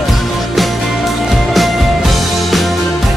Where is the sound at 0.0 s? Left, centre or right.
Centre.